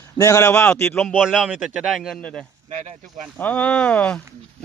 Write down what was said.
เนี่ยเขาเรียกว่าติดลมบนแล้วมีแต่จะได้เงินเลย ได้ทุกวัน เออ